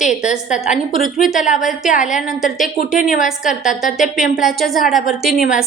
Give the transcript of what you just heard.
येत असतात आणि पृथ्वी तलावरती आल्यानंतर ते कुठे निवास करतात, तर ते पिंपळाच्या झाडावरती निवास.